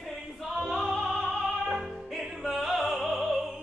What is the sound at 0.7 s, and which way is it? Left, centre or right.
Music, centre.